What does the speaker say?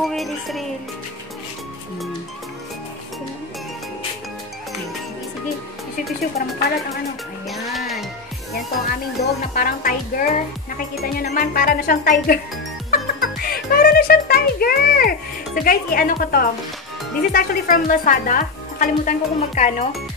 It is real. Sige, sige. Tissue, tissue, para makalat ang ano. Ayan. Yan po ang aming dog na parang tiger. Nakikita nyo naman, para na siyang tiger. Para na siyang tiger. So guys, i-ano ko to. This is actually from Lazada. Nakalimutan ko kung magkano.